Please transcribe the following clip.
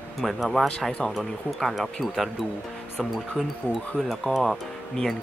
เหมือนแบบว่าใช้ 2 ตัวนี้คู่กันแล้วผิวจะดู smooth ขึ้นฟูขึ้นแล้วก็เนียน